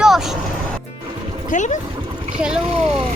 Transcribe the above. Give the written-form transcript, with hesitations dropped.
খেলবে? খেলবো।